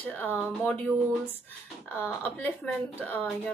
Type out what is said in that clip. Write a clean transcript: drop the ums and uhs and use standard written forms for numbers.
Modules, upliftment,